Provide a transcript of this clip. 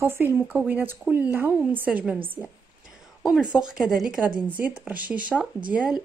فيه المكونات كلها ومنسجمه مزيان. ومن الفوق كذلك غادي نزيد رشيشه ديال.